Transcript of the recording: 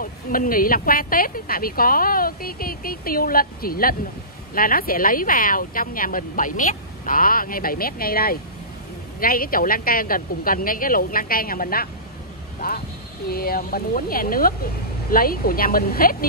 Mình nghĩ là qua Tết, tại vì có cái tiêu lệnh chỉ lệnh là nó sẽ lấy vào trong nhà mình 7 mét. Đó, ngay 7 mét ngay đây, ngay cái chỗ lan can gần cùng gần ngay cái lộ lan can nhà mình đó. Đó, thì mình muốn nhà nước lấy của nhà mình hết đi.